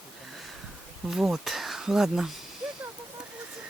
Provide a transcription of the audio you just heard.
Вот, ладно.